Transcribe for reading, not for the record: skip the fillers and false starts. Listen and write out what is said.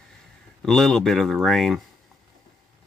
A little bit of the rain.